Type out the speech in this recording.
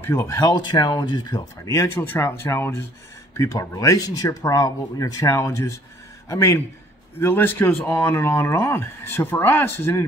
People have health challenges, people have financial challenges, people have relationship challenges. I mean, the list goes on and on and on. So for us as an